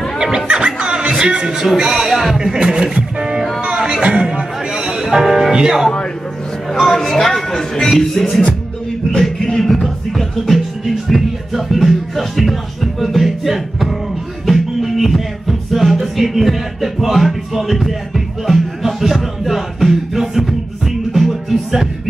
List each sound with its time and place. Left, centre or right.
0.5 s music: right
2.0 s speech: centre
4.0 s music: right
4.3 s music: centre
5.1 s speech: centre
6.7 s speech: centre
9.1 s music: centre